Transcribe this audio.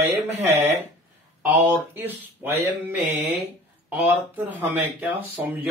Poem है और इस पोएम में आर्थर हमें क्या समझा।